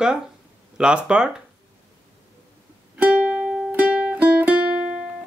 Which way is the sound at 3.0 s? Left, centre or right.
Centre.